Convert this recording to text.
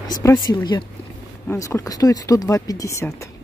Спросила я, сколько стоит 102,50.